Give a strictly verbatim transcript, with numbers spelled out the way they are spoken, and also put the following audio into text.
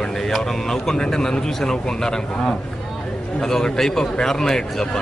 ఎవరన్నా నవ్వుకుంటుంటే నన్ను చూసి నవ్వుకుంటున్నారు అనుకుంటా. అది ఒక type of paranoid జబ్బు.